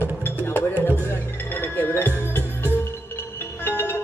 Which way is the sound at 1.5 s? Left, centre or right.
Left.